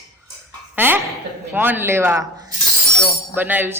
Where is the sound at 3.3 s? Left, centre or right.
Centre.